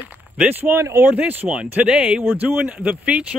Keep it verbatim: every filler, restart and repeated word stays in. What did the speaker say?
This one or this one. Today, we're doing the feature.